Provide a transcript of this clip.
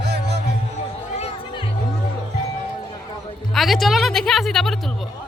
আগে চলো না, দেখে আসি, তারপরে তুলবো।